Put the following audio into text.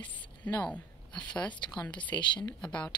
No, a first conversation about.